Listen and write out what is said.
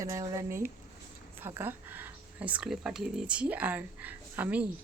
ওরা নেই, ফাঁকা, স্কুলে পাঠিয়ে দিয়েছি। আর আমি